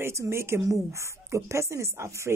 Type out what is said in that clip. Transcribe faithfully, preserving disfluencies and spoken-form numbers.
To make a move. Your person is afraid.